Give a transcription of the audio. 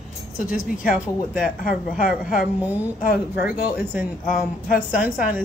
So just be careful with that. Her moon, her Virgo is in, her sun sign.